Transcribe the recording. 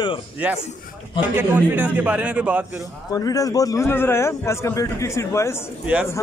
Yes, इनके confidence के बारे में कोई बात करो। कॉन्फिडेंस बहुत लूज नजर आया as compare to Kick Seat boys. Yes.